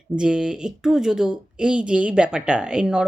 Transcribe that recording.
যে একটু যদি এই যে এই ব্যাপারটা, এই নরম।